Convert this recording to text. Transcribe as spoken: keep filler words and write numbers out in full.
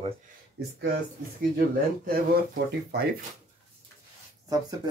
है। इसका इसकी जो लेंथ है वो फोर्टी फाइव। सबसे पहले।